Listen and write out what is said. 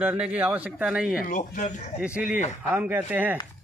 डरने की आवश्यकता नहीं है। इसीलिए हम कहते हैं।